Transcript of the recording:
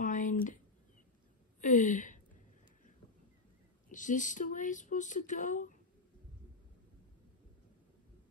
Find. Is this the way it's supposed to go?